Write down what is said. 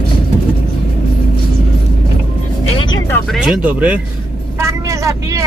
Dzień dobry. Dzień dobry. Pan mnie zabije.